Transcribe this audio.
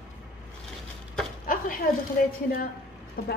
آخر حاجة خذيت هنا طبعا.